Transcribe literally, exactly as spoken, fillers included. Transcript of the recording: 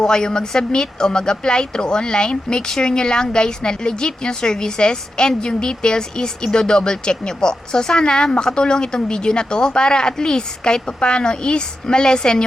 Kayo mag-submit o mag-apply through online, make sure nyo lang, guys, na legit yung services and yung details is i-double check nyo po. So sana makatulong itong video na to para at least kahit papano is malesen.